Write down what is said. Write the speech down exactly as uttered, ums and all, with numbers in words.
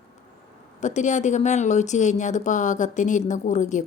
അപ്പോൾ ഇത്തിരി അധികം വെള്ളം ഒഴിച്ച് കഴിഞ്ഞാൽ അത് പാകത്തിന് ഇരുന്ന് കുറുകി.